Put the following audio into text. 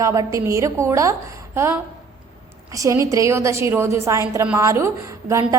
కాబట్టి మీరు కూడా శని త్రయోదశి రోజు సాయంత్రం 6 గంటల.